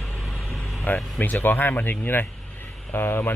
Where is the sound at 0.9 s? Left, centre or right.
Left.